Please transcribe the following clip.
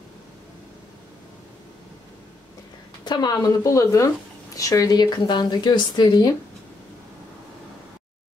Tamamını buladım. Şöyle yakından da göstereyim.